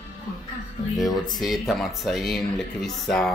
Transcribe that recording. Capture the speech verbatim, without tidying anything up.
והוציא את המצעים לכביסה.